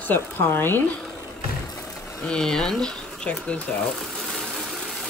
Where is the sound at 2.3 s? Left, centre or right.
Centre.